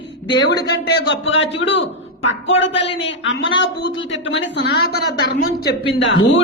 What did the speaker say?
దేవుడి కంటే గొప్పగా చూడు, పక్కోడ తల్లిని అమ్మనా బూతులు తిట్టమని సనాతన ధర్మం చెప్పిందా?